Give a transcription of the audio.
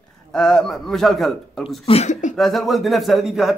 مش الكلب الكسكسي، راس الولد نفسه الذي بيحب.